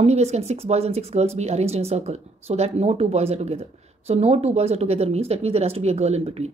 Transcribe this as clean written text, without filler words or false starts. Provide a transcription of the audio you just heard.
How many ways can 6 boys and 6 girls be arranged in a circle so that no two boys are together? So no two boys are together means that means there has to be a girl in between.